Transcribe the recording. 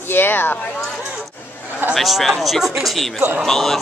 Yeah. My strategy for the team is to follow.